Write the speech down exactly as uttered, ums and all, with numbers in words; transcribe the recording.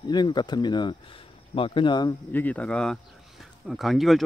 이런 것 같으면은 막 그냥 여기다가 간격을 좀.